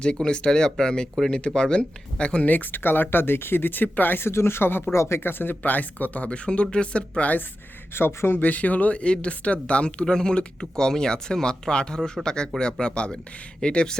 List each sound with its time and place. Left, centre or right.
0.0 s speech: left
2.5 s speech: left
4.2 s speech: left
7.9 s speech: left
8.4 s speech: left; by 14.0 s centre